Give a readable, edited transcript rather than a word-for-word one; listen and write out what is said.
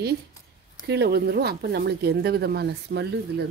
கீழே விழுந்துடும். அப்போ நம்மளுக்கு எந்த விதமான ஸ்மெல்லும் இதில்.